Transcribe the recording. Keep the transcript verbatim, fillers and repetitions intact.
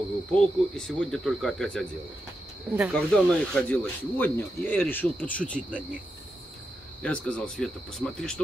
Полку и сегодня только опять одела. Да. Когда она их одела сегодня, я и решил подшутить над ней. Я сказал: Света, посмотри, что